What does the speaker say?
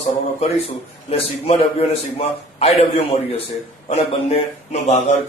સરવાળો કરીશું એટલે સિગ્મા ડબલ્યુ અને સિગ્મા આઈડબ્લ્યુ મળી જશે અને બંનેનો ભાગાકાર.